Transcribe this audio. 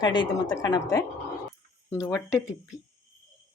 ಕಡೆದು ಮತ್ತು ಕಣಪೆ. ಒಂದು ಹೊಟ್ಟೆ ತಿಪ್ಪಿ.